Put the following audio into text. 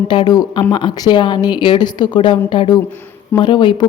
ఉంటాడు. అమ్మ అక్షయ అని ఏడుస్తూ కూడా ఉంటాడు. మరోవైపు.